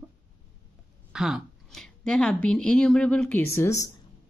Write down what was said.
There have been innumerable cases.